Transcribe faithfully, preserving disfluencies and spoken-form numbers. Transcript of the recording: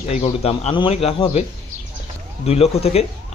এই গরুটির দাম আনুমানিক রাখা হবে দুই লক্ষ থেকে।